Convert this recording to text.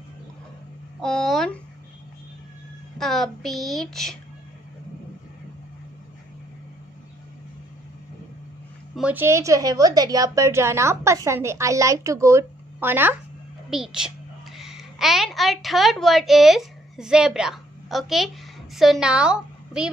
On a beach. मुझे जो है वो दरिया पर जाना पसंद है। I like to go on a beach. And our third word is zebra. Okay, so now we